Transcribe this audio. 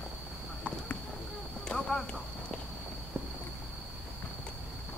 No cancel.